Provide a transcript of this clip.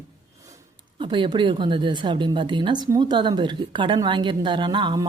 அப்போ எப்படி இருக்கும் அந்த திசை அப்படின்னு பார்த்தீங்கன்னா ஸ்மூத்தாக தான் போயிருக்கு. கடன் வாங்கியிருந்தாரான்னா ஆமாம்.